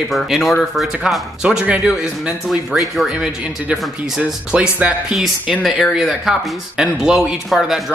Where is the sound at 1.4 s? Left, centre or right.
Centre.